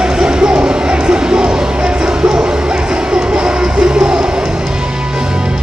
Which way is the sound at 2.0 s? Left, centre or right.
Centre.